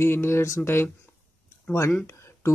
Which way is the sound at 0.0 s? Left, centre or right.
Left.